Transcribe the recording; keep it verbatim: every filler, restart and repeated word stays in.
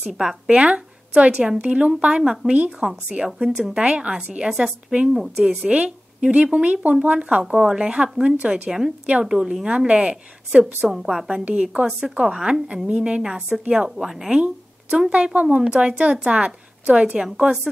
สี่ปากเปียจอยเทียมตีลุ่มป้ายมักมีของเสียวขึ้นจึงได้ อาร์ ซี เอส เอส เว้งหมู่เจเซอยู่ดีภูมิปนพรเขาก็และหับเงินจอยเทียมเย่าดูลีงามแลสืบส่งกว่าบันดีก็ซึกก่อหันอันมีในนาซึกเย่าว่าไหนจุ้มไต้พ่อมหมจอยเจอจัดจอยเทียมก็ซึก